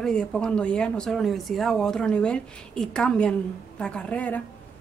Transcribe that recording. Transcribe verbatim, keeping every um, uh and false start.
Y después cuando llegan, no sé, a la universidad o a otro nivel y cambian la carrera.